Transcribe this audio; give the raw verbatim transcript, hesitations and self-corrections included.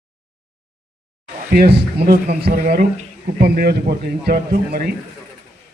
PS Muniratnam sir గారు, కుప్పం నియోజకవర్గ in charge మరి.